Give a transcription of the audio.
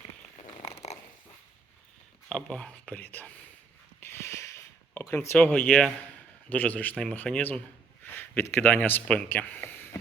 Або вперед. Окрім цього, є дуже зручний механізм відкидання спинки.